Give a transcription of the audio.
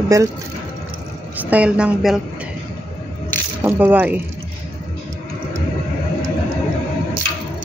Belt. Style ng belt. Pambabae.